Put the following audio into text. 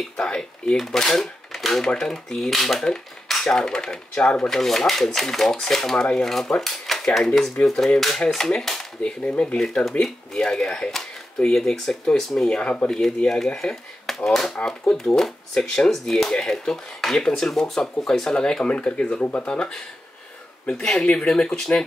दिखता है। एक बटन, दो बटन, तीन बटन, चार बटन, चार बटन वाला पेंसिल बॉक्स है हमारा। यहाँ पर कैंडीज भी उतरे हुए हैं, इसमें देखने में ग्लिटर भी दिया गया है। तो ये देख सकते हो, इसमें यहाँ पर ये दिया गया है और आपको दो सेक्शंस दिए गए हैं। तो ये पेंसिल बॉक्स आपको कैसा लगा है कमेंट करके ज़रूर बताना। मिलते हैं अगली वीडियो में कुछ नए।